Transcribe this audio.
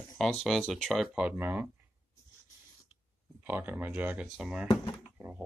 Also has a tripod mount. Pocket of my jacket somewhere. Put a